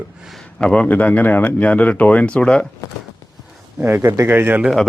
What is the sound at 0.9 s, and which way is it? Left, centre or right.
Speech, left.